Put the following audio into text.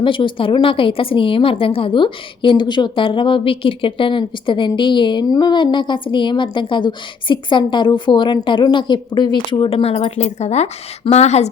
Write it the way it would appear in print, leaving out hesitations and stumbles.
చూస్తారు. నాకైతే అసలు ఏం అర్థం కాదు. ఎందుకు చూస్తారా బాబు ఈ క్రికెట్ అని అనిపిస్తుందండి. ఏమో మరి నాకు అసలు ఏం అర్థం కాదు. 6 అంటారు, 4 అంటారు. నాకు ఎప్పుడు ఇవి చూడడం అలవాట్లేదు కదా. మా.